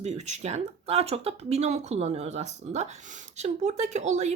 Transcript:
Bir üçgen. Daha çok da binomu kullanıyoruz aslında. Şimdi buradaki olayım